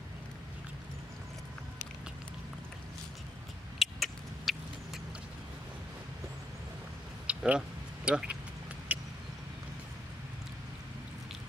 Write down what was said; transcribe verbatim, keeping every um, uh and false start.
Go, go.